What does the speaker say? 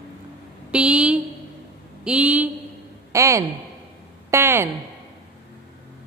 TEN, 10.